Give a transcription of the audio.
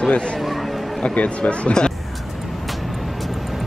Swiss. Okay, it's Swiss.